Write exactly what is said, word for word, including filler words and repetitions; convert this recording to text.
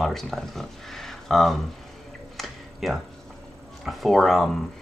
Water sometimes, but um, yeah. For um.